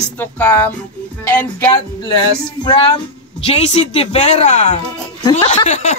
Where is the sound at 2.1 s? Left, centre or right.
Centre.